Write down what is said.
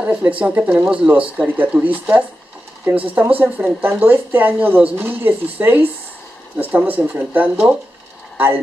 Reflexión que tenemos los caricaturistas, que nos estamos enfrentando este año 2016, nos estamos enfrentando al